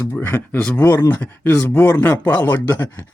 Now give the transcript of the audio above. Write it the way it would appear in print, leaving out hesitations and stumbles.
Зборна палок, да.